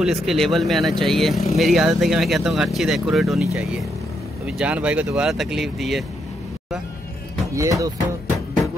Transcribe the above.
इसके लेवल में आना चाहिए। मेरी आदत है कि मैं कहता हूँ हर चीज़ एक्यूरेट होनी चाहिए। अभी जान भाई को दोबारा तकलीफ़ दी है। ये दोस्तों बिल्कुल।